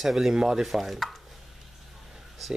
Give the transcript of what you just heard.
Heavily modified. See,